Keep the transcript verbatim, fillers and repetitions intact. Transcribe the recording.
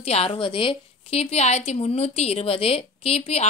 அறுபது, கிபி ஆயிரத்தி முந்நூற்றி இருபது, கிபி.